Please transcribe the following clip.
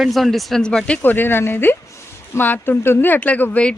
Depends on distance బట్టి courier అనేది మారుతుంటుంది. అట్లాగే వెయిట్.